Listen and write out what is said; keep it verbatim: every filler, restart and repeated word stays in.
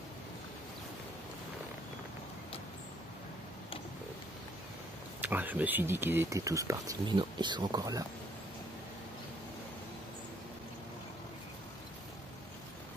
Ah, je me suis dit qu'ils étaient tous partis, mais non, ils sont encore là.